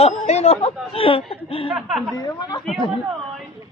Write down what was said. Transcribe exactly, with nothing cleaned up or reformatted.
Ayun o. Hindi naman. Hindi naman.